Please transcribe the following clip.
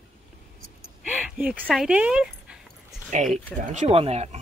You excited? Hey, don't chew on that.